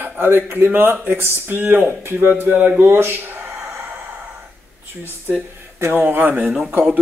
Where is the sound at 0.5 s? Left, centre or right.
Right.